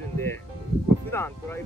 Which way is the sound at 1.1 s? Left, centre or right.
Centre.